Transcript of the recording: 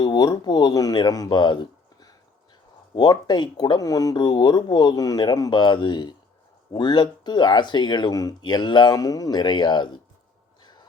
ஒருபோதும் நிரம்பாது. ஓட்டை குடம் ஒன்று ஒருபோதும் நிரம்பாது. உள்ளத்து ஆசைகளும் எல்லாமும் நிறையாது.